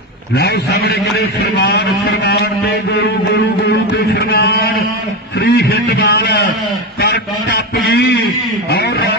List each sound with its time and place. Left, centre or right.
0.4 s a man's voice: left
3.6 s a sound: left
5.4 s a man's voice: left